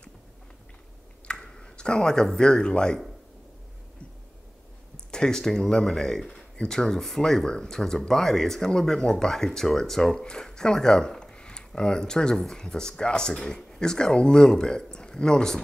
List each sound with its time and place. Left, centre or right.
1.2 s a sound: centre
2.3 s speech: centre
5.1 s speech: centre